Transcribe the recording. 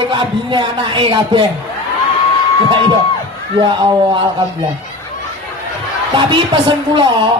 Klambine anake kabeh. Ya iya. Ya Allah, alhamdulillah. Tapi pesen kula.